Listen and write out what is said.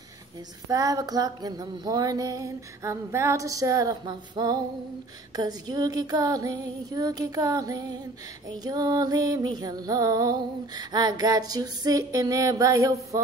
It's 5 o'clock in the morning. I'm about to shut off my phone. 'Cause you keep calling, you keep calling, and you won't leave me alone. I got you sitting there by your phone.